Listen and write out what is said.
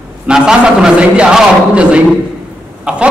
Na sasa tunasaidia hawa wakuja zaidi.